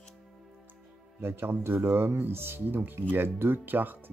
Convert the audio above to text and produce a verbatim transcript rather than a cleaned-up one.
La carte de l'homme ici, donc il y a deux cartes.